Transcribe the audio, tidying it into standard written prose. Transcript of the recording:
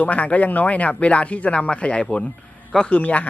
มอาหารก็ยังน้อยนะครับ เวลาที่จะนำมาขยายผลก็คือมีอาหาร